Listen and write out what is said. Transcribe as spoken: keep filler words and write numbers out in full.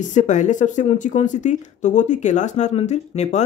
इससे पहले सबसे ऊंची कौन सी थी? तो वो थी कैलाशनाथ मंदिर नेपाल।